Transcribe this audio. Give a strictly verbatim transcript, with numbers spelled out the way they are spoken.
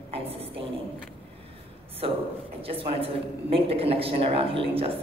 and sustaining. So I just wanted to make the connection around healing justice.